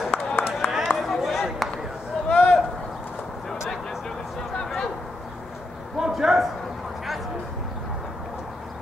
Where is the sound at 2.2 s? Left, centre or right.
Left.